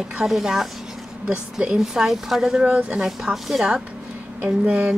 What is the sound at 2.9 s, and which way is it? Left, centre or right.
Speech, centre.